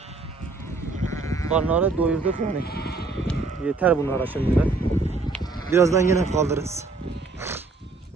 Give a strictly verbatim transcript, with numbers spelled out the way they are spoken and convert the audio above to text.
Karnları doyurduk yani. Yeter bunlara şimdi de. Birazdan yine kaldırırız.